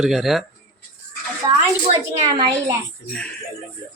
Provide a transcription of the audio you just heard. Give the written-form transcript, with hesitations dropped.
இருக்காரு. காஞ்சி போச்சுங்க மழையில.